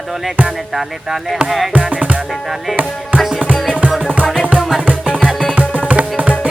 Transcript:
দোলে গানে তালে তালে, হ্যাঁ গানে তালে তালে। হাসি দিলে টোল পড়ে তোমার দুটি গালে।